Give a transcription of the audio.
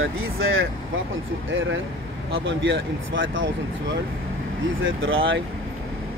Diese Wappen zu Ehren haben wir in 2012 diese drei.